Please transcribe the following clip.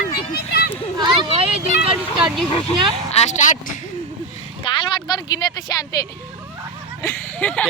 Start చేసేసిన. Start. కాలు పట్టుకొని కింద ఎత్తేసి అంతే.